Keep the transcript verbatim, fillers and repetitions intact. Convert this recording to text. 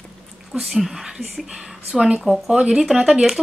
Kok Simolari sih? Suwani Koko. Jadi ternyata dia tuh.